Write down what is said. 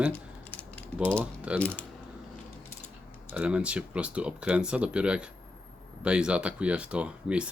Bo ten element się po prostu obkręca. Dopiero jak Bey zaatakuje w to miejsce.